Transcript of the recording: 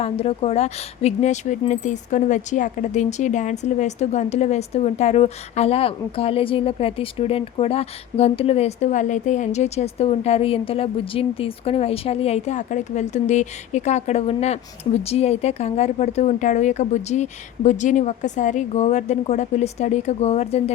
అందరూ కూడా విఘ్నేశ్వరుని తీసుకొని వచ్చి అక్కడ దించి డ్యాన్సులు వేస్తూ గంతులు వేస్తూ ఉంటారు. అలా కాలేజీలో ప్రతి స్టూడెంట్ కూడా గంతులు వేస్తూ వాళ్ళైతే ఎంజాయ్ చేస్తూ ఉంటారు. ఇంతలో బుజ్జిని తీసుకొని వైశాలి అయితే అక్కడికి వెళ్తుంది. ఇక అక్కడ ఉన్న బుజ్జి అయితే కంగారు పడుతూ ఉంటాడు. ఇక బుజ్జిని ఒక్కసారి గోవర్ధన్ కూడా పిలుస్తాడు. ఇక గోవర్ధన్.